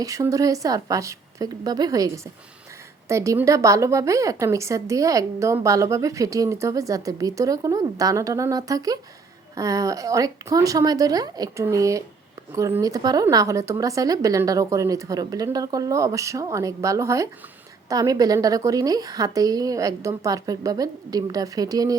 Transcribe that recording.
সুন্দর হয়েছে আর পারফেক্টভাবে হয়ে গেছে। তাই ডিমটা ভালোভাবে একটা মিক্সার দিয়ে একদম ভালোভাবে ফেটিয়ে নিতে হবে, যাতে ভিতরে কোনো দানা টানা না থাকে। অনেকক্ষণ সময় ধরে একটু নিয়ে করে নিতে পারো, না হলে তোমরা চাইলে ব্লেন্ডারও করে নিতে পারো। ব্লেন্ডার করলেও অবশ্য অনেক ভালো হয়। তা আমি ব্লেন্ডারে করিনি, হাতেই একদম পারফেক্টভাবে ডিমটা ফেটিয়ে নিয়ে।